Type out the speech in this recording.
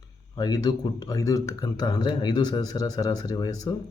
ಐದು ಇರ್ತಕ್ಕಂಥ, ಅಂದರೆ ಐದು ಸದಸ್ಯರ ಸರಾಸರಿ ವಯಸ್ಸು.